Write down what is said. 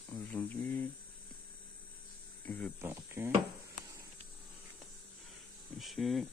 Aujourd'hui, il veut pas, ok. Ici.